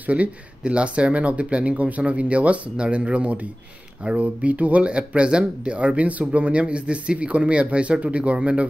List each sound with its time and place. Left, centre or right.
0.0 s speech: right